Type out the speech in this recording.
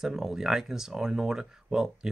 All the icons are in order. Well, you